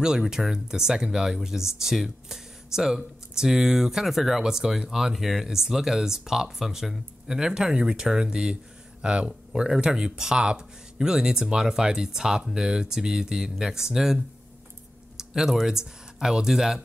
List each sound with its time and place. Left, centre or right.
0.0 s speech: centre